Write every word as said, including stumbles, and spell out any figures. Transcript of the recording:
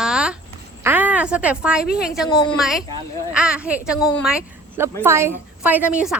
อ่า step ไฟพี่เฮงจะงงไหม การเลย อ่าเฮงจะงงไหมแล้วไฟไฟจะมี